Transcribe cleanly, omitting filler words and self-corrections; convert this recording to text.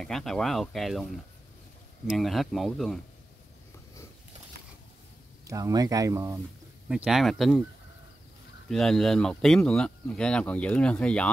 Cắt là quá ok luôn nè, nhân là hết mũ luôn. Còn mấy cây mà mấy trái mà tính lên màu tím luôn á, cái đâu còn giữ nữa, cái vỏ.